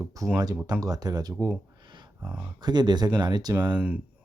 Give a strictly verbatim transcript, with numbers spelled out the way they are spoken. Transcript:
부응하지 못한 것 같아가지고 어, 크게 내색은 안 했지만.